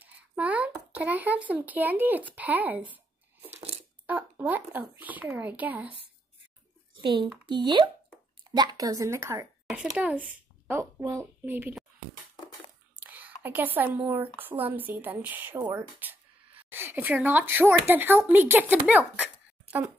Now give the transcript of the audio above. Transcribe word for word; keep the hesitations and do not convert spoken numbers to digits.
Mom, can I have some candy? It's Pez. Oh, what? Oh, sure, I guess. Thank you. That goes in the cart. Yes, it does. Oh, well, maybe not. I guess I'm more clumsy than short. If you're not short, then help me get the milk. Um,